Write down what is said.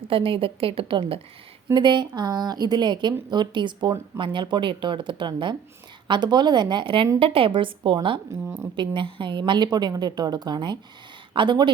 തന്നെ ഇതൊക്കെ ഇട്ടിട്ടുണ്ട്. ഇനി ഇതിലേക്ക് 1 ടീസ്പൂൺ മഞ്ഞൾപ്പൊടി ഇട്ട് കൊടുത്തിട്ടുണ്ട്. അതുപോലെ തന്നെ 2 ടേബിൾ സ്പൂണ് പിന്നെ ഈ മല്ലിപ്പൊടിയും കൂടി ഇട്ട് കൊടുക്കുകയാണേ. അതും കൂടി.